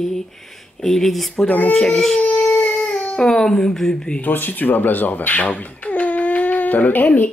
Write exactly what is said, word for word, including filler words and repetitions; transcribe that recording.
Et, et il est dispo dans mon Kiabi. Oh mon bébé. Toi aussi tu veux un blazer vert? Bah oui. T'as le Eh mais.